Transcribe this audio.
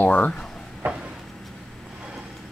More.